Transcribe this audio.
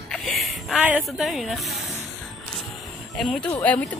Ai, essa termina. É muito.